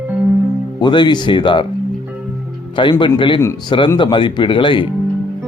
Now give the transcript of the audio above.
உதவி செய்தார். கைம்பெண்களின் சிறந்த மதிப்பீடுகளை.